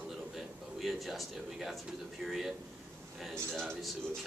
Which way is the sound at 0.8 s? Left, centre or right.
Centre.